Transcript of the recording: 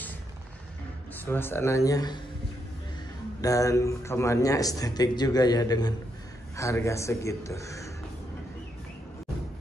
Suasananya dan kamarnya estetik juga ya dengan harga segitu.